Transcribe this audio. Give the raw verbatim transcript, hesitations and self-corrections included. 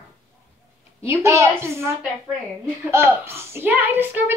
U P S is not their friend. Ups. Yeah, I discovered.